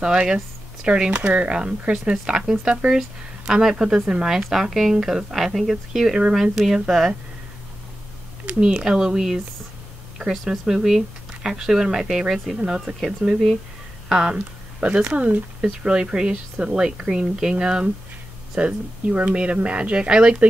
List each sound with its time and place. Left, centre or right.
0.0 s speech: centre
2.9 s speech: centre
8.5 s speech: centre
12.5 s speech: right
13.2 s speech: centre